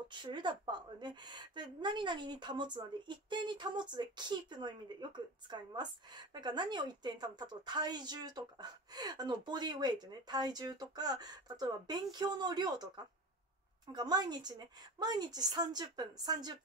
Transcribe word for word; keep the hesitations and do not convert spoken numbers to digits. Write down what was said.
持得保ね。で、何々に保つので、一定に保つで keep の意味でよく使います。なんか何を一定に保つ、例えば体重とか、あの、body weight ね、体重とか、例えば勉強の量とか、なんか毎日ね、毎日さんじゅっぷん、さんじゅっ